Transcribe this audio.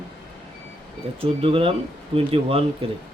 এটা 14 গ্রাম 21 ক্যারেট।